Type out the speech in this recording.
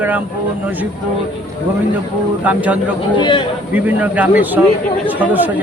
রামপুর, নসিবপুর, গোবিন্দপুর, রামচন্দ্রপুর বিভিন্ন গ্রামের সব সদস্য।